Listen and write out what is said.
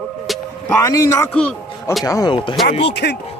Bonnie Knuckles. Okay, I don't know what the hell. Can.